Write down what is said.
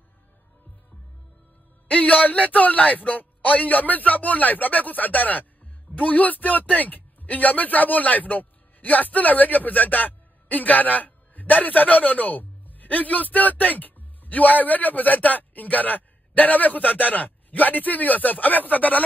In your little life, no, or in your miserable life, Abeiku Santana, do you still think in your miserable life, no, you are still a radio presenter in Ghana? That is a no, no, no. If you still think you are a radio presenter in Ghana, then Abeiku Santana, you are deceiving yourself. Abeiku Santana.